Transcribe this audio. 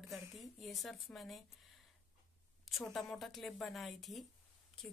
करती, ये सिर्फ मैंने छोटा मोटा क्लिप बनाई थी।